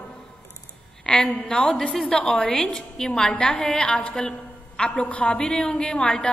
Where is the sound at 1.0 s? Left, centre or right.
Left.